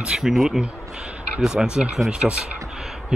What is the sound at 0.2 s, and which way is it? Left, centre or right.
Speech, centre.